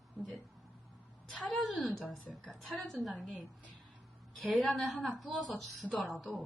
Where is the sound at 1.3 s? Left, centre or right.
Centre.